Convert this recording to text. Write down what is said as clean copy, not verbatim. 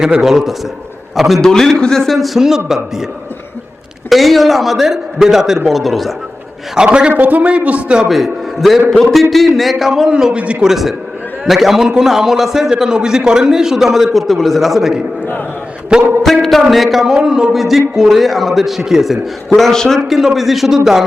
এখানে গলত আছে। আপনি দলিল খুঁজেছেন সুন্নত বাদ দিয়ে। এই হলো আমাদের বেদাতের বড় দরজা। আপনাকে প্রথমেই বুঝতে হবে যে প্রতিটি নেক আমল নবীজি করেছেন, নাকি এমন কোন আমল আছে যেটা নবীজি করেননি, শুধু আমাদের করতে বলেছেন? আছে নাকি? প্রত্যেকটা নেক আমল নবীজি করে আমাদের শিখিয়েছেন। কোরআন শরীফ কি নবীজি শুধু দান